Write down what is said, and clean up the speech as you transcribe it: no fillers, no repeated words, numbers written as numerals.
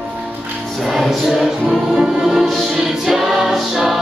在这故事架上。